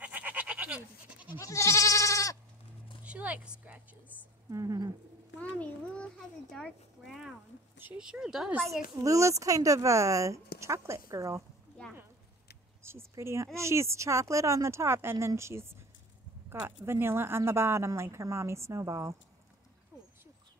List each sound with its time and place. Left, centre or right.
0.0 s goat: right
1.4 s goat: left
3.0 s speech: centre
4.5 s speech: right
5.4 s a child's voice: centre
7.1 s speech: centre
7.7 s a sound: right
8.0 s speech: centre
9.0 s speech: right
13.1 s speech: right